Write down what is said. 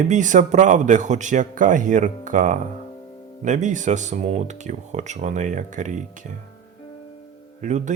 Не бійся правди, хоч яка гірка, не бійся смутків, хоч вони як ріки.